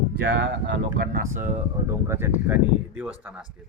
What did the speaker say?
ज्या लोकांना असं डोंगराच्या ठिकाणी देवस्थान असते.